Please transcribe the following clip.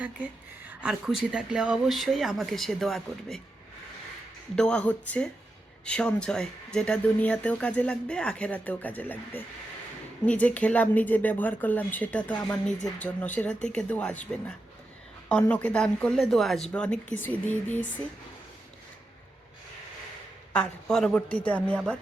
থাকে, আর খুশি থাকলে অবশ্যই আমাকে সে দোয়া করবে। দোয়া হচ্ছে সঞ্চয়, যেটা দুনিয়াতেও কাজে লাগবে, আখেরাতেও কাজে লাগবে। নিজে খেলাম, নিজে ব্যবহার করলাম, সেটা তো আমার নিজের জন্য, সেটা থেকে দোয়া আসবে না। অন্যকে দান করলে দোয়া আসবে। অনেক কিছুই দিয়ে দিয়েছি, আর পরবর্তীতে আমি আবার।